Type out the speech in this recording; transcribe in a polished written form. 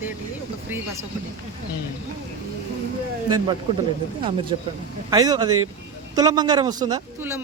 ఒక free bus ఒకటి. నేను పట్టుకుంటలేదు, మీరు చెప్పండి. ఐదు అది తులం బంగారం వస్తుందా? తులం.